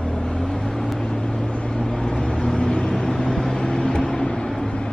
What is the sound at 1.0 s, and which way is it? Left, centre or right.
Vehicle, left.